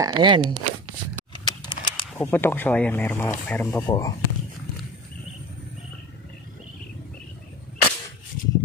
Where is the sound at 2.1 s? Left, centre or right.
Centre.